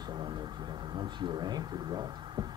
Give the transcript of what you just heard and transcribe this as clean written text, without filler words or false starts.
So on that you have. And once you were anchored, well,